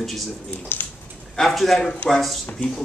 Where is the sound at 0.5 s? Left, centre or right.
Left.